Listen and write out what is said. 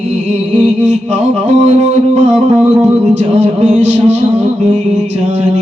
অপরূপা বধূ যাবে সবে।